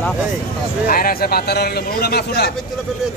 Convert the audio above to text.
আর আছে পাতার উড়া মাছ উড়া।